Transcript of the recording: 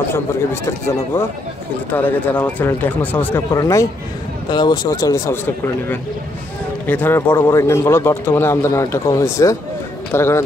সম্পর্কে বিস্তারিত জানাবো, কিন্তু তার আগে যারা আমার চ্যানেলটি এখনও সাবস্ক্রাইব করেন নাই তারা অবশ্যই আমার চ্যানেলটি সাবস্ক্রাইব করে নেবেন। এই ধরনের বড় বড় ইন্ডিয়ান বলদ বর্তমানে আমদানি অনেকটা কম হয়েছে, তার কারণে।